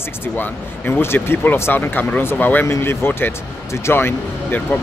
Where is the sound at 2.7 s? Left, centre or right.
Left.